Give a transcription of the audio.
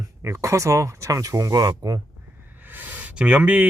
커서 참 좋은 것 같고, 지금 연비.